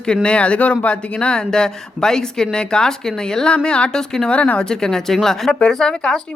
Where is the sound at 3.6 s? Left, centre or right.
Left.